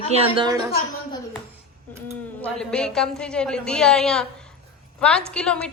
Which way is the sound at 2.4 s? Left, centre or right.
Centre.